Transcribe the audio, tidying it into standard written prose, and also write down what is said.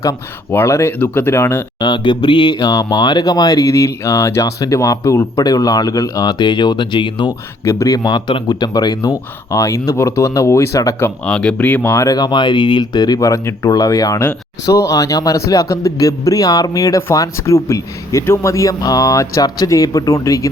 വളരെ ദുഃഖത്തിലാണ്. ഗബ്രിയെ മാരകമായ രീതിയിൽ ജാസ്മിന്റെ വാപ്പ ഉൾപ്പെടെയുള്ള ആളുകൾ തേജോവധം ചെയ്യുന്നു. ഗബ്രിയെ മാത്രം കുറ്റം പറയുന്നു. ഇന്ന് പുറത്തു വന്ന വോയിസ് അടക്കം ഗബ്രിയെ മാരകമായ രീതിയിൽ തെറി പറഞ്ഞിട്ടുള്ളവയാണ്. സോ ഞാൻ മനസ്സിലാക്കുന്നത് ഗബ്രി ആർമിയുടെ ഫാൻസ് ഗ്രൂപ്പിൽ ഏറ്റവും അധികം ചർച്ച ചെയ്യപ്പെട്ടുകൊണ്ടിരിക്കുന്ന.